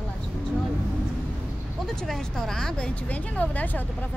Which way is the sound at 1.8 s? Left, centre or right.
Centre.